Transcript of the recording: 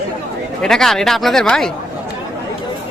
এটা কার? এটা আপনাদের ভাই?